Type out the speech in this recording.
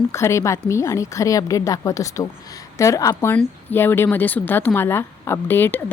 खरे बातमी आणि खरे अपडेट दाखवत असतो. तर आपण या व्हिडिओमध्ये सुद्धा तुम्हाला अपडेट.